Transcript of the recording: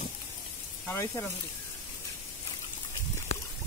Aro ei sera suri.